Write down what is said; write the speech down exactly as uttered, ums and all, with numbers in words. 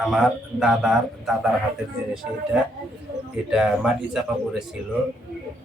আমার দাদার দাদার হাতের জিনিস এটা। এটা মাটি চাপা পড়েছিল।